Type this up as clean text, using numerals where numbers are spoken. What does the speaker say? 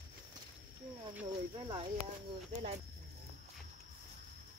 Chứ người với lại.